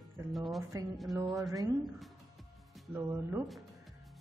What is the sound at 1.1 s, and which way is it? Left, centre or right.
Speech, centre.